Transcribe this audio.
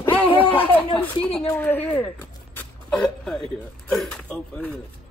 Hey, hey, hey, no cheating over here. Open it.